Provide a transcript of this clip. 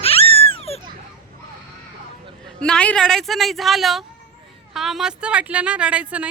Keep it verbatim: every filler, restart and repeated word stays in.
नाही, रडायचं नाही, झालं. हा, मस्त वाटलं ना? रडायचं नाही.